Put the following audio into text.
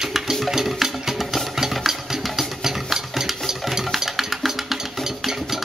(no speech)